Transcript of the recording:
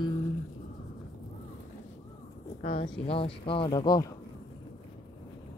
ゴシゴシゴロゴロ。